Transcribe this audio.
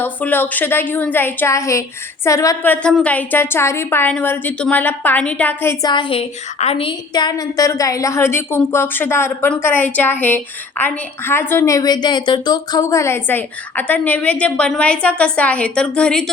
फुलं अक्षदा घेऊन जायचे आहे. सर्वात प्रथम गाईच्या चारी पायांवरती तुम्हाला पाणी टाकायचं आहे आणि त्यानंतर गाईला हळदी कुंकू अक्षदा अर्पण करायचे आहे आणि हा जो नैवेद्य आहे तर तो खाऊ घालायचा आहे. आता नैवेद्य बनवायचा कसा आहे तर घरी.